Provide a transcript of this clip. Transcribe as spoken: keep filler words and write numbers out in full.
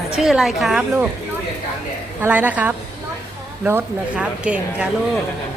ชื่ออะไรครับลูก อะไรนะครับ รถนะครับ เก่งค่ะลูก